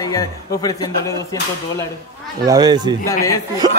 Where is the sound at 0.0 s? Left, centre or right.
Centre.